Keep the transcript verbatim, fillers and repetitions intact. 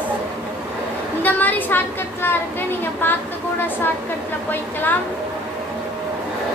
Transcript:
இந்த மாதிரி ஷார்ட்கட்லாம் இருக்குது, நீங்கள் பார்த்து கூட ஷார்ட்கட்டில் போய்க்கலாம்.